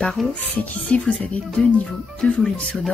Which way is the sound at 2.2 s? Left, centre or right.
Left.